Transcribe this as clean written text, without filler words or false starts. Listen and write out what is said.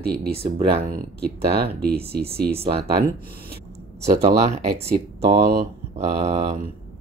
Di seberang kita di sisi selatan. Setelah exit tol.